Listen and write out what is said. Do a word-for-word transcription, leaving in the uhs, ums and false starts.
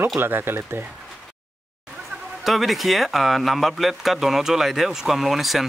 लोग लगा के लेते हैं। तो अभी देखिए नंबर प्लेट का दोनों जो लाइट है उसको हम लोगों ने।